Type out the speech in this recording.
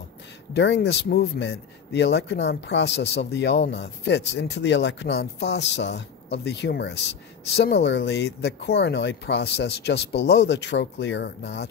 During this movement, the olecranon process of the ulna fits into the olecranon fossa of the humerus. Similarly, the coronoid process just below the trochlear notch